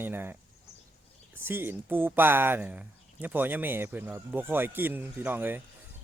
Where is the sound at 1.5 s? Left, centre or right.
Centre.